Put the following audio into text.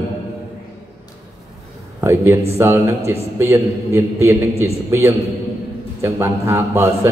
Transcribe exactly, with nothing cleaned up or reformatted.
ហើយមានសិលនឹងជាស្ពានមានទាននឹងជាស្បៀងអញ្ចឹងបានថាបើសិន។